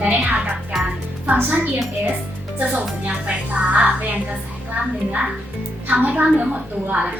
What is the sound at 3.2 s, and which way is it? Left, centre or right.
Speech, right.